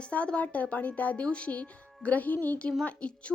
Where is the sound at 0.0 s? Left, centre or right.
Left.